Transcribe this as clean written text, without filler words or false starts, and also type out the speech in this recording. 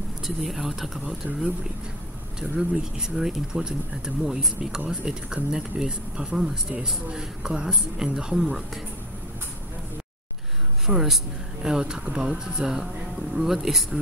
Today I will talk about the rubric. The rubric is very important at the MoEYS because it connects with performance tests, class, and homework. First, I will talk about what is